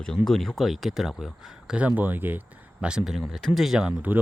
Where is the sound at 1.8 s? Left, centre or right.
Right.